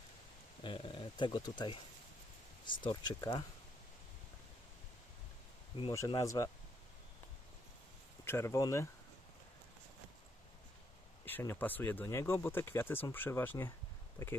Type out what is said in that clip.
Tego tutaj storczyka. Mimo że nazwa czerwony średnio pasuje do niego, bo te kwiaty są przeważnie takie.